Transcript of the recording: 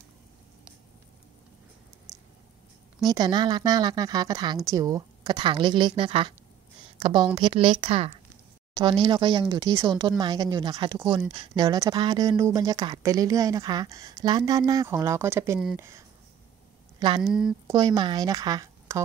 มีแต่น่ารักน่ารักนะคะ กระถางจิ๋วกระถางเล็กๆนะคะ กระบองเพชรเล็กค่ะ ตอนนี้เราก็ยังอยู่ที่โซนต้นไม้กันอยู่นะคะ ทุกคน เดี๋ยวเราจะพาเดินดูบรรยากาศไปเรื่อยๆนะคะ ร้านด้านหน้าของเราก็จะเป็นร้านกล้วยไม้นะคะ เขา